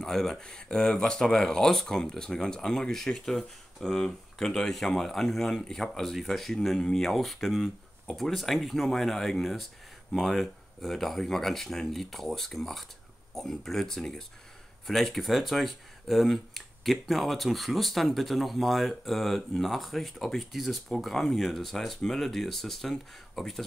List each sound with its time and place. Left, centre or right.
0.0 s speech: centre